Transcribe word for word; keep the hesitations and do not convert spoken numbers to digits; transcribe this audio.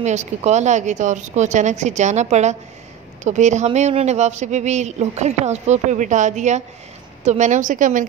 में उसकी कॉल आ गई तो और उसको अचानक से जाना पड़ा। तो फिर हमें उन्होंने वापसी पे भी लोकल ट्रांसपोर्ट पे बिठा दिया। तो मैंने उनसे कहा, मैंने।